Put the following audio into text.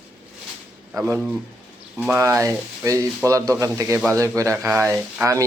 আমার মায় ওই পোলার দোকান থেকে বাজার করে খায়, আমি।